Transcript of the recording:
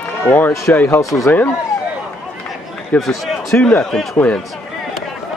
Lawrence Shea hustles in. Gives us 2-0 Twins.